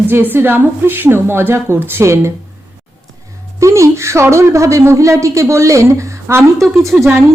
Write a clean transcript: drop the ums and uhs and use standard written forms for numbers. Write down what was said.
যে শ্রীরামকৃষ্ণ মজা করছেন। তিনি সরলভাবে মহিলাটিকে বললেন, আমি তো কিছু জানি।